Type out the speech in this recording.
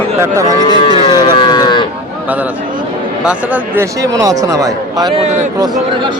পেটটা ভাঙিয়ে দিয়ে 30,000 বাজার আছে। বাচ্চাটা দেশি মনে হচ্ছে না ভাই, পায়ের মধ্যে ক্রস।